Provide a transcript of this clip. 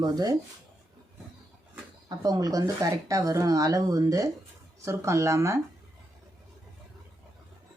போது அப்போ உங்களுக்கு வந்து கரெக்டாக வரும் அளவு வந்து சுருக்கம் இல்லாமல்.